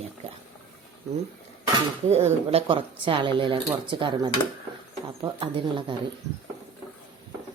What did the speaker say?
നമുക്ക് ഇവിടെ കുറച്ച് ആളുകളല്ലേ, കുറച്ച് കറി മതി. അപ്പോൾ അതിനുള്ള കറി.